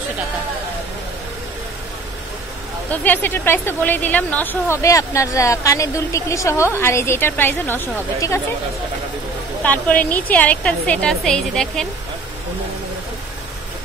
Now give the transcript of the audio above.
টাকা। তো ভিউয়ার্স, এটার প্রাইস তো বলেই দিলাম, 900 হবে আপনার কানের দুল টিকলি সহ। আর এই যে এটার প্রাইসও 900 হবে, ঠিক আছে। তারপরে নিচে আরেকটা সেট আছে, এই যে দেখেন।